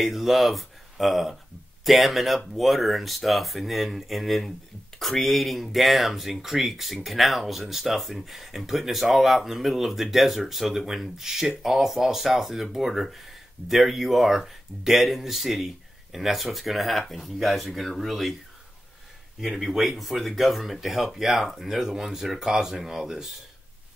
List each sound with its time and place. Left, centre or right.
0.0 s speech: centre
19.4 s speech: centre